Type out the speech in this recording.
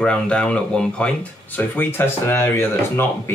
Ground down at one point. So if we test an area that's not